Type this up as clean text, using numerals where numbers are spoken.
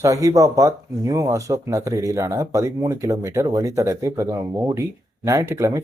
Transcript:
ஷஹிபாபாத் new Ashok Nagar இடையிலான 13 kilometre வழித்தடத்தை பிரதமர் மோடி ஞாயிற்றுக்கிழமை.